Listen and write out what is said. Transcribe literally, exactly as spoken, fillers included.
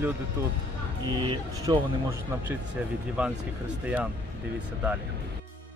Люди тут і що вони можуть навчитися від євангельських християн? Дивіться далі.